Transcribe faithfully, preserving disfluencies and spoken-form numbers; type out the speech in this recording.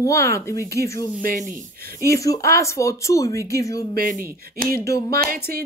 One, he will give you many. If you ask for two, he will give you many. In the mighty.